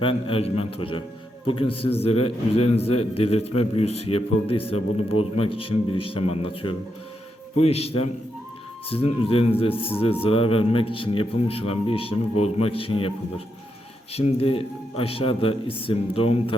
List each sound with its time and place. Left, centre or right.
0.0 s speech: left